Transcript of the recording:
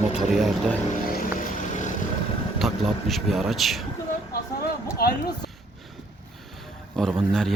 Motoru yerde. Takla atmış bir araç. Bu kadar hasara bu ayrı. Arabanın her